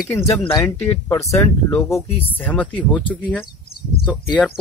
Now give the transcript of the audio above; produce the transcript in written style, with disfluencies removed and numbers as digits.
लेकिन जब 98% लोगों की सहमति हो चुकी है तो एयरपोर्ट।